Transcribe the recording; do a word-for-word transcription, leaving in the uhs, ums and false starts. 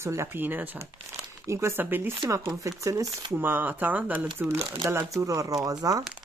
Sono le apine, cioè, in questa bellissima confezione sfumata dall'azzurro, dall'azzurro al rosa.